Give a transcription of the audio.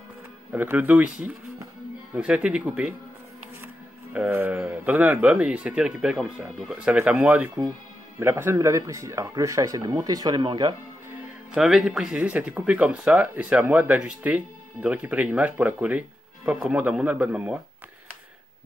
Avec le dos ici. Donc ça a été découpé dans un album et c'était récupéré comme ça. Donc ça va être à moi du coup. Mais la personne me l'avait précisé. Alors que le chat essaie de monter sur les mangas. Ça m'avait été précisé, ça a été coupé comme ça. Et c'est à moi d'ajuster, de récupérer l'image pour la coller proprement dans mon album à moi.